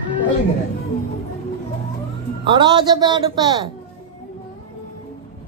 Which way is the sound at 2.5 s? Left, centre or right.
Centre.